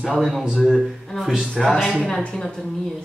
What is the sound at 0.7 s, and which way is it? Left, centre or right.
Speech, centre.